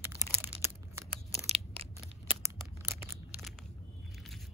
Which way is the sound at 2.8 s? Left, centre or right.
Centre.